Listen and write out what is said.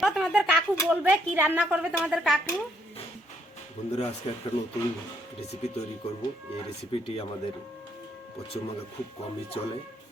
তোমাদের কাকু বলবে কি রান্না করবে তোমাদের কাকু। বন্ধুরা, আজকে একটা নতুন রেসিপি তৈরি করব। এই রেসিপিটি আমাদের পশ্চিমবঙ্গে খুব কমই চলে।